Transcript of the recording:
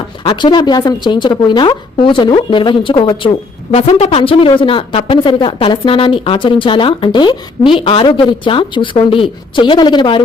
అక్షరాభ్యాసం చేయించకపోయినా పూజలు నిర్వహించుకోవచ్చు. వసంత పంచమి రోజున తప్పనిసరిగా తలస్నానాన్ని ఆచరించాలా అంటే మీ ఆరోగ్యరీత్యా చూసుకోండి. చెయ్యగలిగిన వారు.